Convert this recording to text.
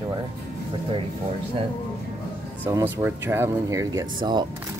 Store for 34 cents. It's almost worth traveling here to get salt.